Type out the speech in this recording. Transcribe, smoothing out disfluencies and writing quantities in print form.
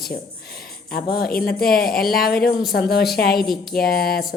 അപ്പോൾ ഇന്നത്തെ എല്ലാവരും സന്തോഷമായിരിക്കുക.